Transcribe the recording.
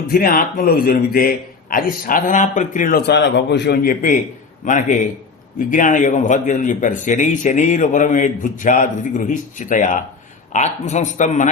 బుద్ధిని ఆత్మలోకి జరిపితే అది సాధనా ప్రక్రియలో చాలా గొప్ప విషయం అని చెప్పి మనకి విజ్ఞాన యోగం భగవద్గీతలో చెప్పారు. శనై శనైరుపరమేద్బుద్ధ్యా ధృతి గృహిశ్చితయా ఆత్మసంస్థం మన.